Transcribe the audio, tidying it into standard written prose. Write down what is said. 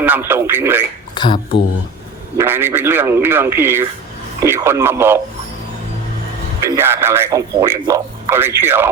นำส่งถึงเลย ครับปู่ นะนี่เป็นเรื่องที่มีคนมาบอก เป็นญาติอะไรของปู่เนี่ยบอก ก็เลยเชื่อว่า